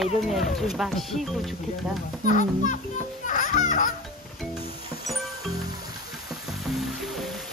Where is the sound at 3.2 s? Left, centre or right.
Left.